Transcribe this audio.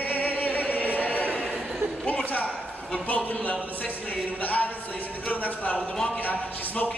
One more time. We're both in love with a sexy lady with the eye that's lazy, the girl that's fly with the wonky eye. She's smoking.